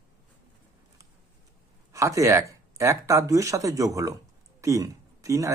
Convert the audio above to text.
হাতে 1, একটা 2-এর সাথে যোগ হলো 3, 3 আর